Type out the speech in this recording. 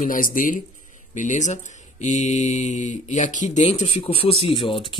Terminais dele, beleza? E aqui dentro fica o fusível, ó, que